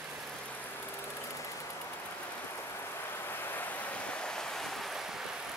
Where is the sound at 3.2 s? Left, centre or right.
Left; by 5.2 s centre.